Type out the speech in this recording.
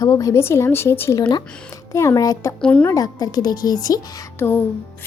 ভেবেছিলাম, সে ছিল না, তাই আমরা একটা অন্য ডাক্তারকে দেখিয়েছি। তো।